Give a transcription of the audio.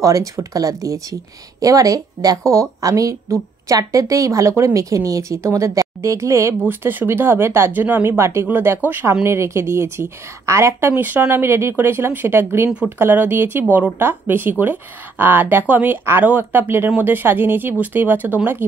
Orange food colour দিয়েছি। এবারে দেখো আমি চারটেতেই ভালো করে মেখে নিয়েছি। তোমাদের দেখলে বুঝতে সুবিধা হবে, তার জন্য আমি বাটিগুলো দেখো সামনে রেখে দিয়েছি। আর একটা মিশ্রণ আমি রেডি করেছিলাম, সেটা গ্রিন ফুড কালারও দিয়েছি, বড়টা বেশি করে। আর দেখো আমি আরও একটা প্লেটের মধ্যে সাজিয়ে নিয়েছি, বুঝতেই পারছো তোমরা কি।